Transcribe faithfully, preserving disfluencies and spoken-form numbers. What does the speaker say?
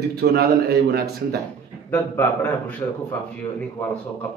Digtoonaadana ay wanaagsan tahay. Dad baa baraha bulshada ku faafiyo ninka waa lasoo qabtay.